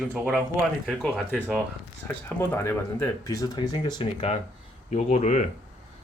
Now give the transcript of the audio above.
저거랑 호환이 될 것 같아서 사실 한 번도 안 해봤는데 비슷하게 생겼으니까 요거를.